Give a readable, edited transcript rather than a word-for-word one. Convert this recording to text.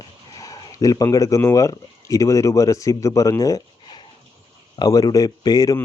ഇതിൽ പങ്കെടുക്കുന്നവർ 20 രൂപ രസീത് പറഞ്ഞ് അവരുടെ പേരും.